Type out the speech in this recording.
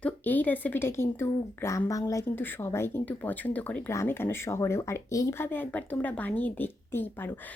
তো এই রেসিপিটা কিন্তু গ্রাম বাংলায় কিন্তু সবাই কিন্তু পছন্দ করে, গ্রামে কেন শহরেও। আর এইভাবে একবার তোমরা বানিয়ে দেখতেই পারো।